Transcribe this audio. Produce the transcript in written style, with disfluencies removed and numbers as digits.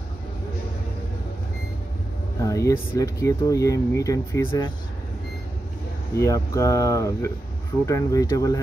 हाँ, ये सिलेक्ट किए तो ये meat and fish है, ये आपका fruit and vegetable है।